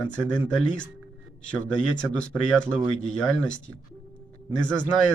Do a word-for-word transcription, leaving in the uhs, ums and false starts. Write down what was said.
Трансценденталіст, що вдається до сприятливої діяльності, не зазнає.